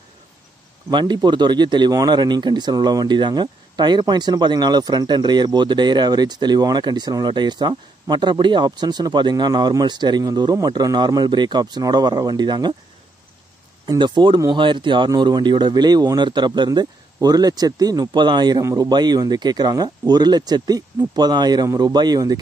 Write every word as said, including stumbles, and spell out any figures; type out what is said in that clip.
வண்டி பொறுத்த வரைக்கும் தெளிவான ரன்னிங் கண்டிஷன் உள்ள வண்டி தாங்க. டயர் பாயிண்ட்ஸ்னு பார்த்தீங்கன்னா front and rear both tyre average தெளிவான கண்டிஷன் உள்ள டயர்ஸ் தான். மற்றபடி ஆப்ஷன்ஸ்னு பார்த்தீங்கன்னா நார்மல் ஸ்டேரிங் வந்து வரும் மற்றும் நார்மல் பிரேக் ஆப்ஷனோட வர்ற வண்டி தாங்க. இந்த ஃபோர்டு மூவாயிரத்தி அறநூறு வண்டியோட விலை ஓனர் தரப்புலேருந்து ஒரு லட்சத்தி முப்பதாயிரம் ரூபாய் வந்து கேட்குறாங்க. ஒரு லட்சத்தி முப்பதாயிரம் ரூபாய் வந்து.